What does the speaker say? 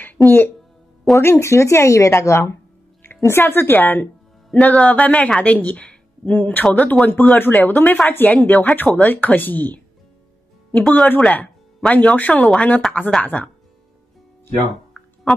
我给你提个建议呗，大哥，你下次点那个外卖啥的，你瞅的多，你播出来，我都没法捡你的，我还瞅着可惜。你播出来，完你要剩了，我还能打死打死。行。啊。